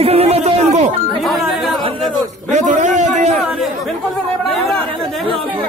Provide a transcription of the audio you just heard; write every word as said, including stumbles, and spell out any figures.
निकलने मत दो इनको। ये थोड़ा ही है कि बिल्कुल भी नहीं।